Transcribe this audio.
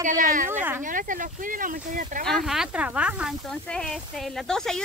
Que la señora se los cuide y la muchacha trabaja. Ajá, trabaja. Entonces, las dos se ayudan.